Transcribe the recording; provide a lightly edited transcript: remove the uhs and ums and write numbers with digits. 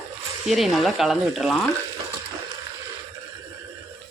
கீரையை நல்லா கலந்து விட்டுறலாம்.